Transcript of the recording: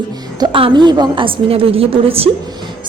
তো আমি এবং আসমিনা বেরিয়ে পড়েছি।